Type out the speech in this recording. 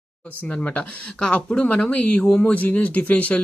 వస్తుంది అనమాట. అప్పుడు మనము ఈ హోమోజీనియస్ డిఫరెన్షియల్.